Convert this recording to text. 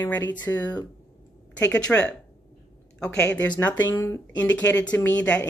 Ready to take a trip. Okay, there's nothing indicated to me that